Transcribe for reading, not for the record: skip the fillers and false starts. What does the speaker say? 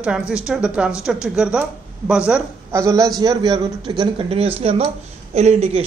Transistor, the transistor trigger the buzzer, as well as here we are going to trigger continuously on the LED indication.